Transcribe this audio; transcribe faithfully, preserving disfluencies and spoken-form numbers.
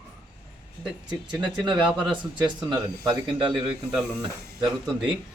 అంటే చి- చిన్న చిన్న వ్యాపారస్తులు చేస్తున్నారండి. పది క్వింటాలు, ఇరవై క్వింటాలు ఉన్నాయి, జరుగుతుంది.